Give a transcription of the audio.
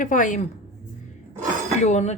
Накриваємо.